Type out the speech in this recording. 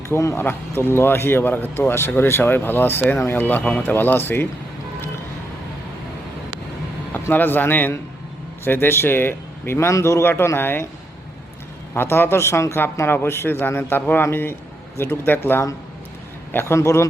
আলাইকুম রহমতুল্লাহি বারাকাতু। আশা করি সবাই ভালো আছেন। আমি আল্লাহর রহমতে ভালো আছি। আপনারা জানেন যে দেশে বিমান দুর্ঘটনায় হতাহতের সংখ্যা আপনারা অবশ্যই জানেন। তারপর আমি যেটুকু দেখলাম এখন পর্যন্ত।